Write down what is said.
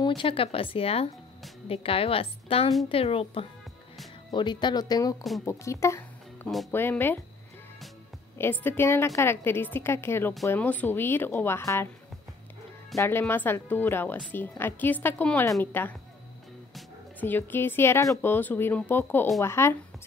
Mucha capacidad, le cabe bastante ropa. Ahorita lo tengo con poquita, como pueden ver. Este tiene la característica que lo podemos subir o bajar, darle más altura o así. Aquí está como a la mitad. Si yo quisiera lo puedo subir un poco o bajar.